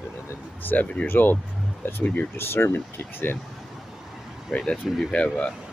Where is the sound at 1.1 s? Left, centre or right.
Left.